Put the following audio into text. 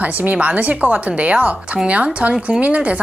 관심이 많으실 것 같은데요. 작년 전 국민을 대상